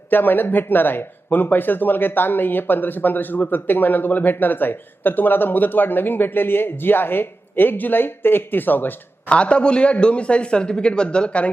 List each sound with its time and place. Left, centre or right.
0.1 s speech: left
9.3 s a man's voice: left